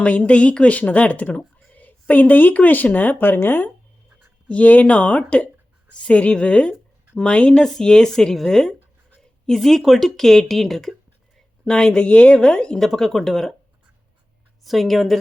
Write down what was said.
நம்ம இந்த ஈக்குவேஷனை தான் எடுத்துக்கணும். இப்போ இந்த ஈக்குவேஷனை பாருங்கள், ஏ நாட் செறிவு மைனஸ் ஏ செறிவு is equal to கேடின்னு இருக்குது. நான் இந்த ஏவை இந்த பக்கம் கொண்டு வரேன். ஸோ இங்கே வந்து.